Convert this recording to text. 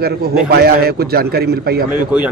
अगर हो पाया है, कुछ जानकारी मिल पाई आपको? कोई।